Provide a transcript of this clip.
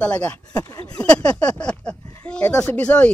Talaga. Ito si Bisoy.